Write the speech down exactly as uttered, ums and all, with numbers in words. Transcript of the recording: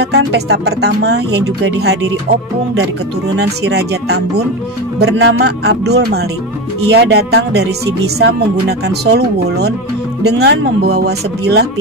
Pesta pertama yang juga dihadiri Opung dari keturunan si Raja Tambun bernama Abdul Malik. Ia datang dari Sibisa menggunakan Solu Wolon dengan membawa sebilah.